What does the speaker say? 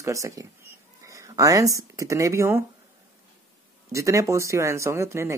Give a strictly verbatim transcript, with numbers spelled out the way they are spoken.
कर सके। आयंस कितने भी हों, जितने पॉजिटिव आयंस होंगे उतने।